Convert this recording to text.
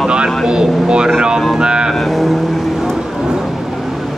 Der på foran.